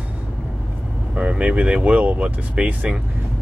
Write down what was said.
Or maybe they will, but the spacing.